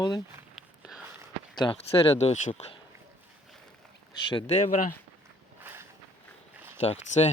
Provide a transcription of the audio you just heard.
Так, це рядочок шедевра. Так, це.